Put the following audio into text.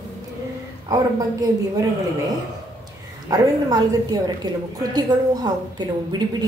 ಅವರ ಬಗ್ಗೆ ವಿವರಗಳಿವೆ. ಅರವಿಂದ ಮಾಲಗತ್ತಿಯವರ ಕೆಲವು ಕೃತಿಗಳು ಹಾಗೂ ಕೆಲವು ಬಿಡಿ ಬಿಡಿ.